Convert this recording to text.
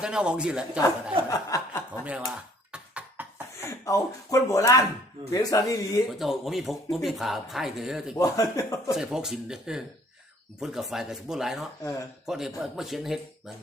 แต่แนวหวังสิแหละเจ้าก็ได้ ของแม่ว่า เอาคนโบราณเป็นสันนี่หลี เจ้าบ่มีพกบ่มีผ้าพายเด้อ บ่ ใส่พกสินเด้อเพิ่นกับฝ่ายก็สิบ่หลายเนาะ เออ เพราะได้มาเขียนเฮ็ดนั่น